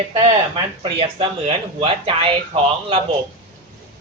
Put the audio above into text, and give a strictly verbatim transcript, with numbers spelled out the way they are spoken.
เตอร์มันเปรียบเสมือนหัวใจของระบบ